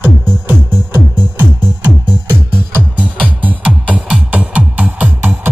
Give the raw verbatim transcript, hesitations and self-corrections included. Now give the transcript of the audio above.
(no speech)